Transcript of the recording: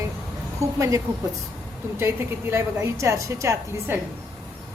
खूप म्हणजे खूपच. तुमच्या इथे कितीला आहे बघा. ही 400च्या आतली साडी.